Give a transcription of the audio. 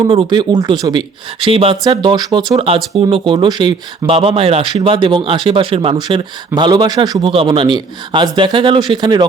সম্পূর্ণরূপে উল্টো ছবি। সেই বাচ্চার 10 বছর আজ পূর্ণ করলো সেই বাবা মায়ের আশীর্বাদ এবং আশেপাশের মানুষের ভালোবাসা, শুভকামনা নিয়ে। আজ দেখা গেল সেখানে।